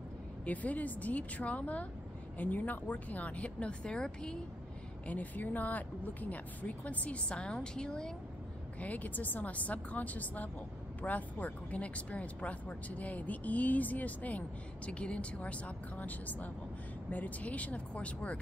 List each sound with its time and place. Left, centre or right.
0.5 s speech: left
5.0 s speech: left
8.7 s speech: left